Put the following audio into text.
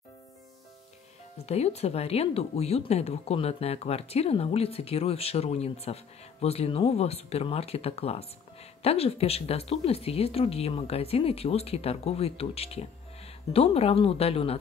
Сдается в аренду уютная двухкомнатная квартира на улице Героев Широнинцев возле нового супермаркета «Класс». Также в пешей доступности есть другие магазины, киоски и торговые точки. Дом равно удален от